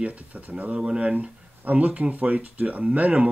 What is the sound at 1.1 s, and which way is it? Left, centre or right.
Speech, right.